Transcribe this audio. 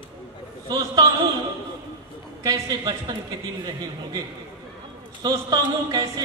सोचता हूँ कैसे बचपन के दिन रहे होंगे, सोचता हूँ कैसे।